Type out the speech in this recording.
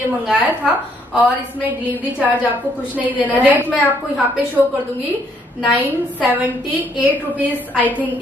मंगाया था और इसमें डिलीवरी चार्ज आपको कुछ नहीं देना है। रेट मैं आपको यहाँ पे शो कर दूंगी, 978 rupees I think.